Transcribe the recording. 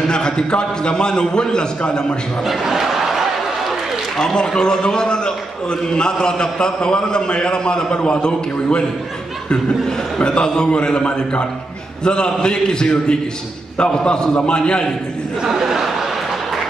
شناختي کارت کې زما نه 17 کاله مشره ده. مخکې ورځ ورغله، نادرا دفتر ته ورغلم، مې یاره ما له بل واده وکړې. وایي ولې؟ مې تاسو وګورئ زما دې کارت، زه دا دې کیسې او دې کیسې، دا خو تاسو زما نیا لیکلې ده.